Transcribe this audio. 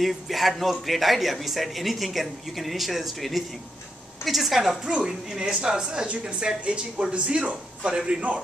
We had no great idea. We said you can initialize to anything, which is kind of true. In A-star search, you can set h equal to 0 for every node.